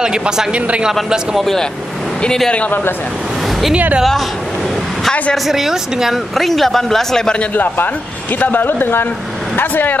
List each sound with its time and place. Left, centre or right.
0.0 s speech: centre
1.4 s speech: centre
3.7 s a woman's voice: right
5.5 s speech: centre
6.3 s speech: centre
7.5 s speech: left